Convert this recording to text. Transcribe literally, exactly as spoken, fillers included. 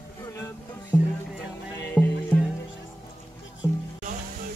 Une bouche vermeille.